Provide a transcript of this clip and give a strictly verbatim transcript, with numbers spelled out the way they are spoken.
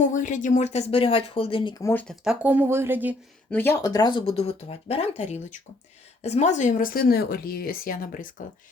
Вигляді можете зберігати в холодильник, можете в такому вигляді. Ну, я одразу буду готувати. Беремо тарілочку, змазуємо рослинною олією, ось я набризкала.